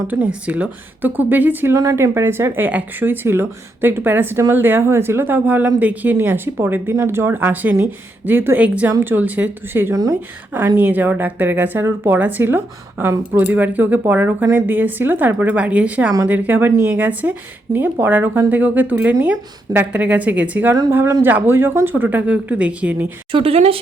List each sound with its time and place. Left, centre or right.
0.1 s speech: centre
23.3 s speech: right